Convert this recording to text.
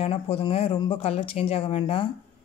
ஆனால் போதுங்க, ரொம்ப கலர் சேஞ்ச் ஆக வேண்டாம்.